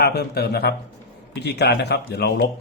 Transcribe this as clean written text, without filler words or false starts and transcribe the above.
เพิ่มเติมนะครับ วิธีการนะครับ เดี๋ยวเราลบ